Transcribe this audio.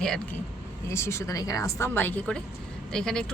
আর কি। এই যে শিশুদ্যান, এখানে আসতাম বাইকে করে। তো এখানে একটু।